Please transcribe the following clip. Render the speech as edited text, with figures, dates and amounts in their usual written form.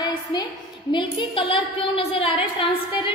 है इसमें milky colour क्यों नजर आ रहा है, ट्रांसपेरेंट।